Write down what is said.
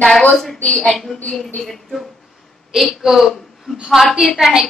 Diversity and unity, जो एक भारतीयता है।